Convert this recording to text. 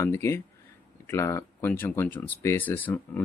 అందుకే ఇట్లా కొంచెం కొంచెం స్పేసెస్.